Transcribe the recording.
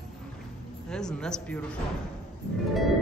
Isn't this beautiful?